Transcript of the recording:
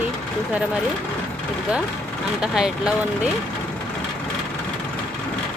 చూసారా మరి, ఇదిగో అంత హైట్లో ఉంది.